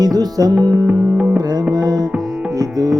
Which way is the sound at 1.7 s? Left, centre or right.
Right.